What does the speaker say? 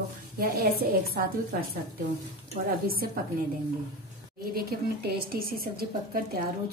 या ऐसे एक साथ भी कर सकते हो। और अब इसे पकने देंगे। ये देखिए अपनी टेस्टी सी सब्जी पककर तैयार हो।